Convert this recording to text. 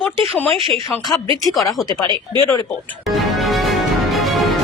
পরবর্তী সময়ে সেই সংখ্যা বৃদ্ধি করা হতে পারে। Bureau report.